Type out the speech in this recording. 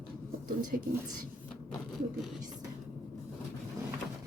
어떤 책인지 여기도 있어요.